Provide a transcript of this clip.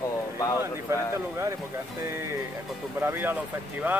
O va a otro En diferentes lugares, porque antes acostumbraba ir a los festivales.